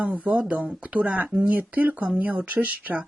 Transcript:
Wodą, która nie tylko mnie oczyszcza,